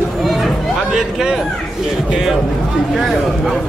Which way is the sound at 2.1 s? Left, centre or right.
Centre.